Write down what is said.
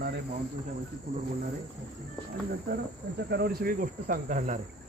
आहे, बावनकुळेसाहेबांशी फोनवर बोलणार आहे आणि नंतर त्यांच्या कानावर सगळी गोष्ट घालणार आहे.